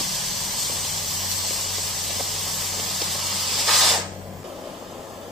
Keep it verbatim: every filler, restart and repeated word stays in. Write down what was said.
(no speech)